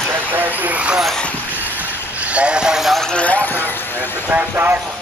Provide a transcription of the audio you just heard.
Ted Kelsey in front, followed by Nigel Walker, and it's a close battle.